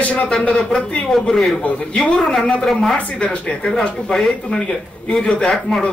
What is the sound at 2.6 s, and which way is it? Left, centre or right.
Speech, centre.